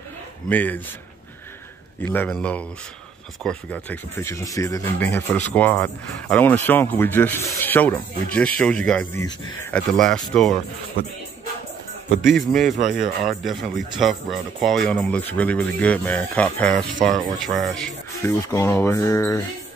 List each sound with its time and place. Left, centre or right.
0.5 s speech: centre
2.1 s speech: centre
12.2 s speech: centre
12.7 s speech: right
13.4 s speech: centre